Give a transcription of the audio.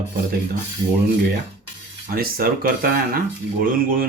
परत एकदा घोळून घेऊया आणि सर्व करताना ना घोळून घोळून.